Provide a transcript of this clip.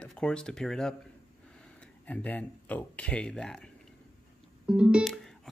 Of course, to pair it up, and then okay that.